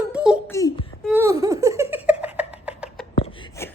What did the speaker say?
Buhok eh.